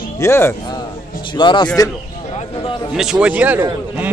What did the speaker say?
ياك la race ديال النشوة ديالو.